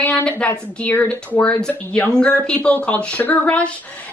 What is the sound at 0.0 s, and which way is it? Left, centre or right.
A woman's voice, centre.